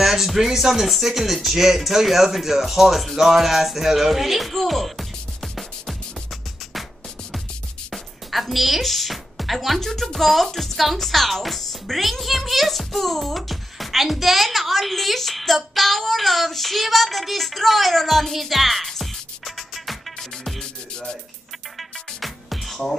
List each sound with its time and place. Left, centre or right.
0.0 s speech: centre
7.9 s music: centre
9.8 s speech: centre
20.9 s music: left
21.7 s music: centre